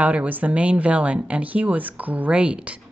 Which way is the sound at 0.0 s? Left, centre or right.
Right.